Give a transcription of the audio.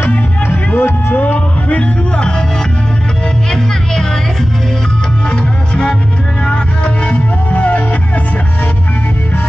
Bojo Biduan. Enak ya, Mas. SMCA Indonesia.